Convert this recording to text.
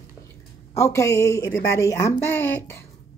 Okay, everybody, I'm back.